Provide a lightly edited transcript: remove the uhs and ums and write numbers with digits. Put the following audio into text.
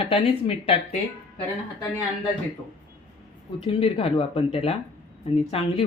हातानेच मीठ टाकते, कारण हाताने अंदाज येतो. कोथिंबीर घालू आपण त्याला आणि चांगली.